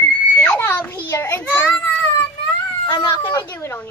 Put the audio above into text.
Get up here and turn. No. I'm not gonna do it on you.